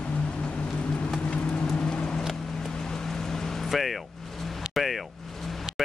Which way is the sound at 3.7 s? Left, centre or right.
Centre.